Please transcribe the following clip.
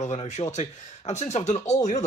Shorty. And since I've done all the other